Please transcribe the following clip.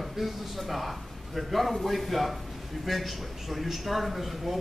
Business or not, they're going to wake up eventually. So you start them as a global.